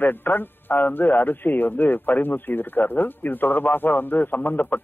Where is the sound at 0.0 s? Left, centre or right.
Left.